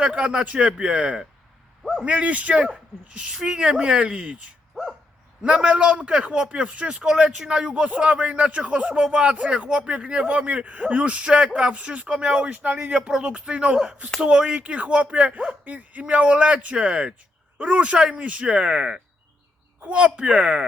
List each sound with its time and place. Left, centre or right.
0.0 s speech: right
1.8 s speech: centre
2.0 s speech: right
4.7 s dog: centre
5.5 s speech: right
6.9 s speech: centre